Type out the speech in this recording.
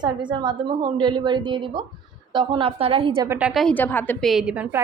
সার্ভিসের মাধ্যমে home delivery দিয়ে দিব। তখন আপনারা হিজাবের টাকা হিজাব হাতে পেয়ে দিবেন।